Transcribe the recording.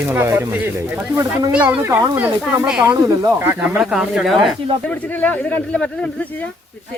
എന്നുള്ള കാര്യം മനസ്സിലായി. പട്ടി പിടിക്കണമെങ്കിൽ അവന് കാണൂലല്ലോ, ഇപ്പൊ നമ്മളെ കാണൂലല്ലോ. നമ്മളെ കാണുന്നില്ല. ഇത് പിടിച്ചിട്ടില്ല, ഇത് കണ്ടില്ല, മറ്റേത് കണ്ടില്ല ചെയ്യാ.